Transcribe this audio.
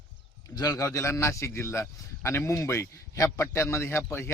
जळगाव जिल्हा, नाशिक जिल्हा आणि मुंबई ह्या पट्ट्यांमध्ये ह्या.